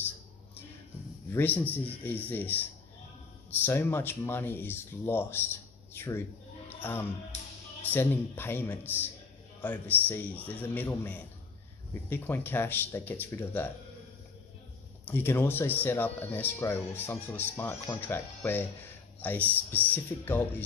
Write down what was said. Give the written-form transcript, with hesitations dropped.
The reason is this: so much money is lost through sending payments overseas. There's a middleman. With Bitcoin Cash, that gets rid of that. You can also set up an escrow or some sort of smart contract where a specific goal is